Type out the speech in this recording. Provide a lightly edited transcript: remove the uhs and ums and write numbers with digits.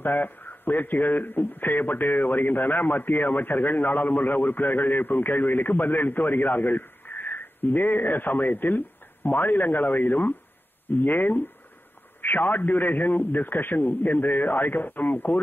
முயற்சிகள் செய்யப்பட்டு வருகின்றன. மத்திய அமைச்சர்கள், நாடாளுமன்ற உறுப்பினர்கள் எழுப்பும் கேள்விகளுக்கு பதிலளித்து வருகிறார்கள். இதே சமயத்தில் மாநிலங்களவையிலும் ஏன் short duration discussion என்று அழைக்கப்படும்.